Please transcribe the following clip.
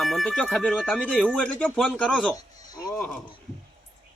મને તો ચો ખબર હોય, તમે તો એવું એટલે ચો ફોન કરો છો. ઓહો.